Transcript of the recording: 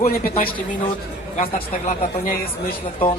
Ogólnie 15 minut, raz na 4 lata to nie jest, myślę, to.